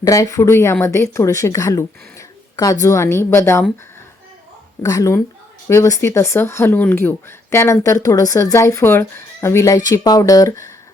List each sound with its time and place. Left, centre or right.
0.0 s speech: left
4.8 s speech: left
9.7 s speech: left